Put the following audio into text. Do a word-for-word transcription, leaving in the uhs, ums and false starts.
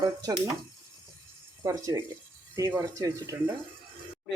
കുറച്ചൊന്ന് കുറച്ച് വയ്ക്കും. തീ കുറച്ച് വെച്ചിട്ടുണ്ട്.